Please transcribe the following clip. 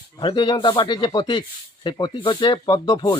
ভারতীয় জনতা পার্টির যে প্রতীক, সেই প্রতীক হচ্ছে পদ্ম ফুল।